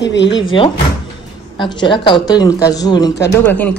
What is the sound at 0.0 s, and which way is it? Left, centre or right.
Speech, left.